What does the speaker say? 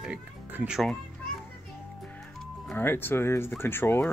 Control. Alright, so here's the controller.